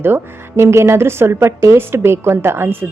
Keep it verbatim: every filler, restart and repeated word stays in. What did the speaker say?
ನಿಮ್ಗೇನಾದರೂ ಸ್ವಲ್ಪ ಟೇಸ್ಟ್ ಬೇಕು ಅಂತ ಅನ್ಸಿದ್ರೆ.